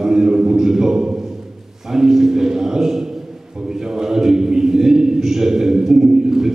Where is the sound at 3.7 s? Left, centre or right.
Centre.